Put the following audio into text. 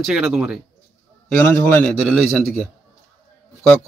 সেটা তোমারে? এখানে যে ফলাই নেই, ধরে লইছেন থেকে।